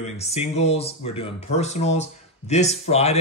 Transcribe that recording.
Doing singles, we're doing personals. This Friday.